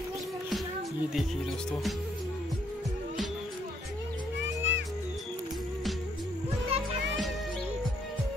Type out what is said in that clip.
ये देखिए दोस्तों।